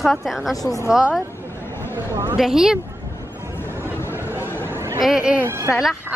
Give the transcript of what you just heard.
خاطي أنا شو صغار. إبراهيم، إيه تلحق.